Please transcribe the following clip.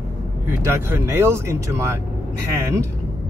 Who dug her nails into my hand.